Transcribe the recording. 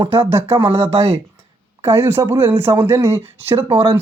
मोठा धक्का मानला जात आहे. काही दिवसापूर्वी अनिल सावंत यांनी शरद पवारांच्या.